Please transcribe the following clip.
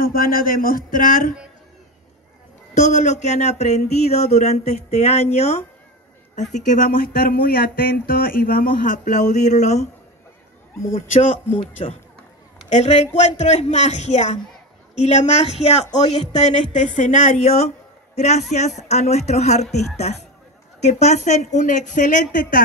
Nos van a demostrar todo lo que han aprendido durante este año, así que vamos a estar muy atentos y vamos a aplaudirlos mucho, mucho. El reencuentro es magia y la magia hoy está en este escenario gracias a nuestros artistas. Que pasen una excelente tarde.